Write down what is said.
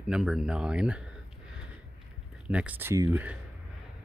Number 9, next to